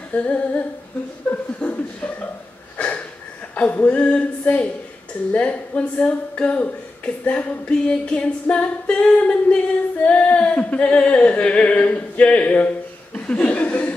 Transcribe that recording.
I wouldn't say to let oneself go, 'cause that would be against my feminism. Yeah.